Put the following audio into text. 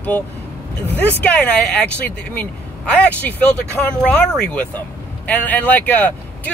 This guy and I actually felt a camaraderie with him. And like, dude,